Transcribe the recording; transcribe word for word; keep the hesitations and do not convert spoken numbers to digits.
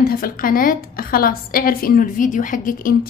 عندها في القناة، خلاص اعرفي انه الفيديو حقك انت.